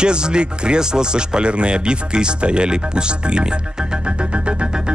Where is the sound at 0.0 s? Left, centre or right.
Right.